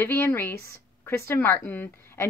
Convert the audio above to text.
Vivian Reese, Kristen Martin, and